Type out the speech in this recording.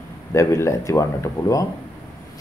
දැවිල්ල ඇතිවන්නට පුළුවන්.